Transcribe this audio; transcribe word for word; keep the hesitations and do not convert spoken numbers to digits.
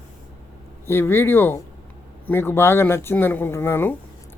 ఈ వీడియో మీకు బాగా నచ్చిందనుకుంటున్నాను.